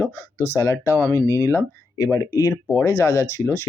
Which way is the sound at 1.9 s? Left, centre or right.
Left.